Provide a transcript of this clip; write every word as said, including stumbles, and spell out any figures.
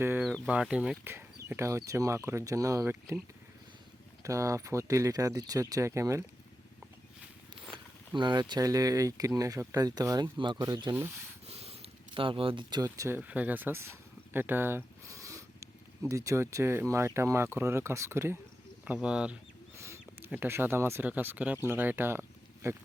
বাটিমেক, এটা হচ্ছে মাকড়ের জন্য ভ্যাকসিন। তা প্রতি লিটার দিচ্ছে হচ্ছে এক এম এল। আপনারা চাইলে এই কীটনাশকটা দিতে পারেন মাকড়ের জন্য। তারপর দিচ্ছে হচ্ছে পেগাসাস, এটা দিচ্ছে হচ্ছে মা, এটা মাকড়েরও কাজ করে, আবার এটা সাদা মাছেরও কাজ করে। আপনারা এটা।